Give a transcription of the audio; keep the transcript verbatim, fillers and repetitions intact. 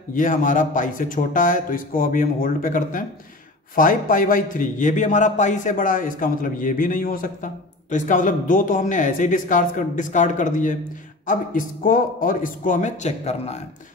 ये हमारा पाई से छोटा है, तो इसको अभी हम होल्ड पे करते हैं। Five pi by three ये भी हमारा पाई से बड़ा है, इसका मतलब ये भी नहीं हो सकता। तो इसका मतलब दो तो हमने ऐसे ही डिस्कार्ड कर डिस्कार्ड कर दिए। अब इसको और इसको हमें चेक करना है।